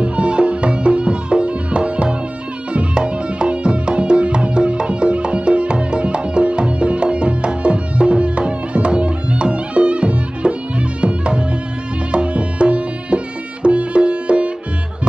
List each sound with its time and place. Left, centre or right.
0.0 s music: right